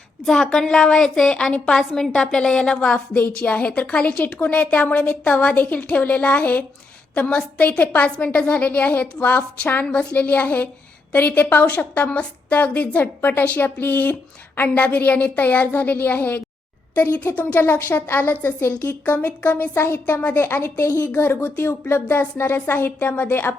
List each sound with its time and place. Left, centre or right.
0.3 s a woman's voice: centre
3.2 s a woman's voice: left
19.1 s a woman's voice: left